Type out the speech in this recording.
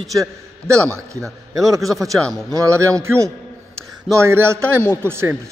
Della macchina. E allora cosa facciamo? Non la laviamo più? No, in realtà è molto semplice.